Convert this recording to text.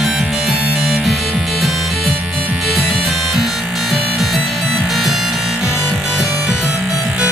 (no speech)